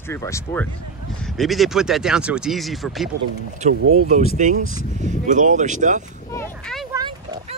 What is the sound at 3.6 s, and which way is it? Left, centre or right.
Speech, right.